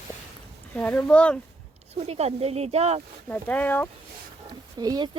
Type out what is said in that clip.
여러분, 소리가 안 들리죠? 맞아요. AS.